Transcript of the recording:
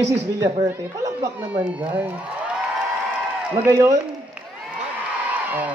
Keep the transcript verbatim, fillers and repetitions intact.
Missus Villafuerte, palakpak naman dyan. Magayon? Oh.